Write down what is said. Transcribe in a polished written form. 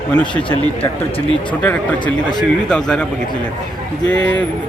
मनुष्यचलित, ट्रॅक्टरचलित, छोट्या ट्रॅक्टरचलित अशी विविध अवजारं बघितलेली आहेत. म्हणजे.